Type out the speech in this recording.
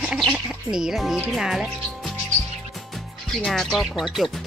หนีละหนีพี่นาแล้ว พี่นาก็ขอจบ